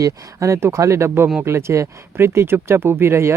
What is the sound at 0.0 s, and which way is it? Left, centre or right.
Speech, right.